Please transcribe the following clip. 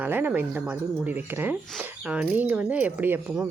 நம்ம இந்த மாதிரி மூடி வைக்கிறேன். நீங்கள் வந்து எப்படி எப்பவும்.